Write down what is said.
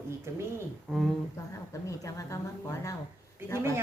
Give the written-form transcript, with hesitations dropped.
อีกก็มี ก็เฮาก็มีจังว่าเขามาขอเรา ปีที่แม่